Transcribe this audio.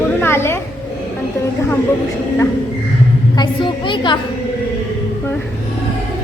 म्हणून आले आणि तुम्ही घाम बघू शकता. काय सोपं आहे का?